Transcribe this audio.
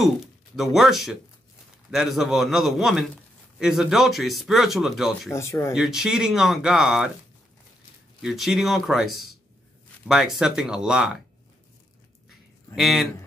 The worship that is of another woman is adultery, spiritual adultery. That's right. You're cheating on God. You're cheating on Christ by accepting a lie. And